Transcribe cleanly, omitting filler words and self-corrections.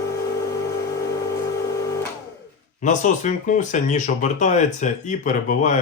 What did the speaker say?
Насос вімкнувся, ніж обертається і перебиває.